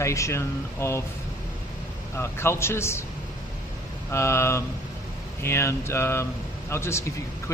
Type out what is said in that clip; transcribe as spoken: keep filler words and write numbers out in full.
Of uh, cultures. Um, and um, I'll just give you a quick.